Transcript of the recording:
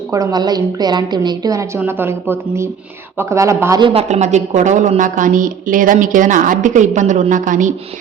చెప్పుకోవడం వల్ల ఇంట్లో ఎలాంటి నెగిటివ్ ఎనర్జీ ఉన్నా తొలగిపోతుంది. ఒకవేళ భార్యాభర్తల మధ్య గొడవలు ఉన్నా కానీ, లేదా మీకు ఏదైనా ఆర్థిక ఇబ్బందులు ఉన్నా కానీ,